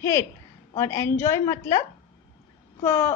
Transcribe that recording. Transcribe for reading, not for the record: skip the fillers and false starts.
Hate. और enjoy मतलब